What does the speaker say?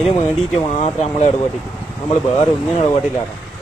അതിന് വേണ്ടിയിട്ട് മാത്രം നമ്മൾ ഇടപെട്ടിട്ട് നമ്മൾ വേറെ ഒന്നിനും ഇടപെട്ടില്ല കേട്ടോ.